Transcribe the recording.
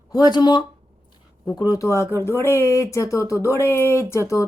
હોજમાં કુકડો તો આગળ દોડે જ જતો હતો, દોડે જ જતો.